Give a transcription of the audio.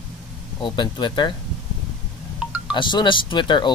Open Twitter. As soon as Twitter